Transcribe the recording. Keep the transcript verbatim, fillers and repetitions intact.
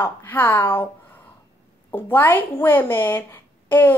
How white women and